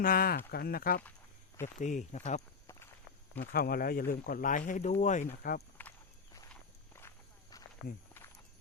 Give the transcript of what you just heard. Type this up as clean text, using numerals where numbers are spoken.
นากันนะครับ FC นะครับ เมื่อเข้ามาแล้วอย่าลืมกดไลค์ให้ด้วยนะครับ นี่